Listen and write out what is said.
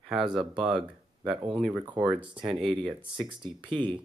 has a bug that only records 1080 at 60p.